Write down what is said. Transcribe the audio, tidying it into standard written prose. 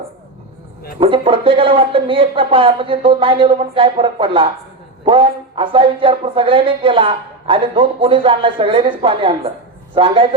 म्हणजे प्रत्येकाला वाटलं मी एकटा म्हणजे दूध नाही नेलो म्हणून काय फरक पडला, पण असा विचार सगळ्यांनी केला आणि दूध कुणीच आणलं, सगळ्यांनीच पाणी आणलं. सांगायचं.